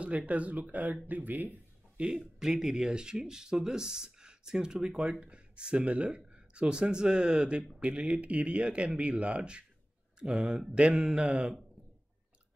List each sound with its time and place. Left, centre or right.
0.3 s speech: right
2.0 s speech: centre
7.8 s speech: right
10.3 s speech: centre